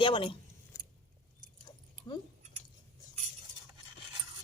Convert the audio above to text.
เดียวบ่นี่ หึ